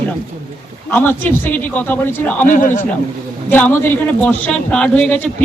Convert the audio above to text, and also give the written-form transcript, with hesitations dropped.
আমার chief secretary কথা বলেছিল, আমি বলেছিলাম যে আমাদের এখানে বর্ষায় ফ্লাড হয়ে গেছে।